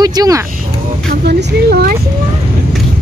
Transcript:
Ujung ah. Apa nasi lo sih lah.